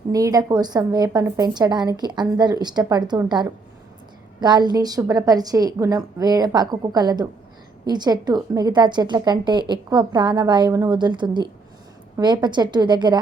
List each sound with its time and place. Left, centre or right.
0.1 s a woman's voice: centre